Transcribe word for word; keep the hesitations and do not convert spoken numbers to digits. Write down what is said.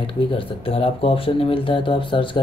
भी कर सकते हैं। और आपको ऑप्शन नहीं मिलता है तो आप सर्च कर।